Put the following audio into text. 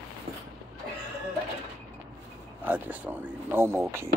I just don't even know more kids.